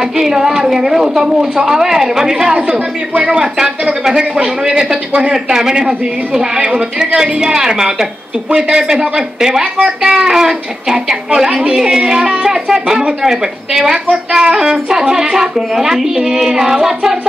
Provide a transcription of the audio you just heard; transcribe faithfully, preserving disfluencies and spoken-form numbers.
Tranquilo, Darwin, a mí me gustó mucho. A ver, A mí me gustó también, bueno, bastante. Lo que pasa es que cuando uno viene a este tipo de certámenes así, tú sabes, uno tiene que venir ya armado. Entonces, tú pudiste haber empezado con, te voy a cortar, cha, cha, cha, con la tijera. Cha, cha, cha. Vamos otra vez, pues. Te va a cortar. Cha, cha, cha. Con la tijera. Cha, cha, cha.